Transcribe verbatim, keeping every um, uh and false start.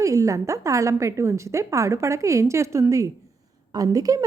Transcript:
ఇల్లంతా తాళం పెట్టి ఉంచితే పాడుపడక ఏం చేస్తుంది? అందుకే.